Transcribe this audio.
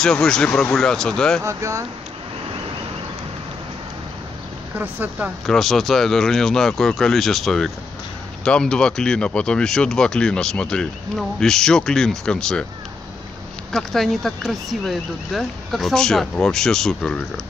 Все вышли прогуляться, да? Ага. Красота. Красота, я даже не знаю, какое количество, Вика. Там два клина, потом еще два клина, смотри. Ну. Еще клин в конце. Как-то они так красиво идут, да? Как вообще, солдаты. Вообще супер, Вика.